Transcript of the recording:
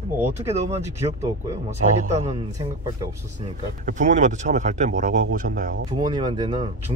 뭐 어떻게 넘어간지 기억도 없고요. 뭐 살겠다는 생각밖에 없었으니까. 부모님한테 처음에 갈 땐 뭐라고 하고 오셨나요? 부모님한테는.